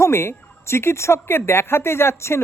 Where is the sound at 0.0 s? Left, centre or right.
Left.